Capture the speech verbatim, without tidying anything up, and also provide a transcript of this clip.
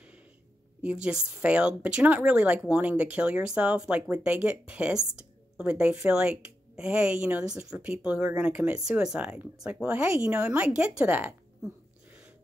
You've just failed, but you're not really like wanting to kill yourself. Like, would they get pissed? Would they feel like, hey, you know, this is for people who are gonna commit suicide? It's like, well, hey, you know, it might get to that.